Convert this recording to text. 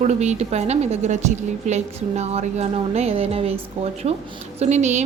ఇప్పుడు వీటిపైన మీ దగ్గర చిల్లీ ఫ్లేక్స్ ఉన్న, ఆరిగానో ఉన్న ఏదైనా వేసుకోవచ్చు. సో నేను ఏం